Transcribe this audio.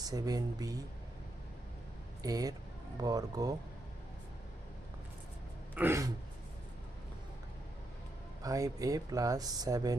7b এর বর্গ, 5a plus 7।